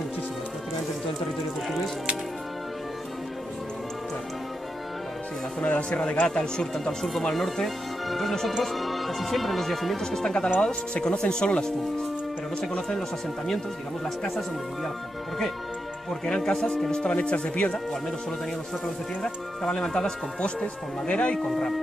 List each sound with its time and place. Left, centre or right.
5.6 s speech: left; by 10.2 s centre
10.2 s speech: centre
16.1 s speech: centre
17.2 s speech: left
19.2 s speech: centre
21.4 s speech: centre